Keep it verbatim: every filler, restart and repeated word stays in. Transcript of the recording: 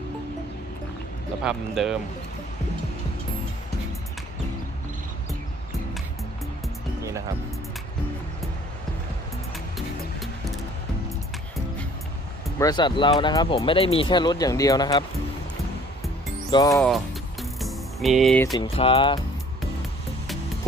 สภาพเดิม นี่นะครับ บริษัทเรานะครับผมไม่ได้มีแค่รถอย่างเดียวนะครับ ก็ มีสินค้า